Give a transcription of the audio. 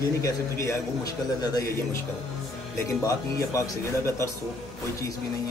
ये नहीं कह सकते कि यार वो मुश्किल है ज़्यादा या ये मुश्किल है, लेकिन बात ये है पाक सैयदा का तर्स हो, कोई चीज़ भी नहीं है।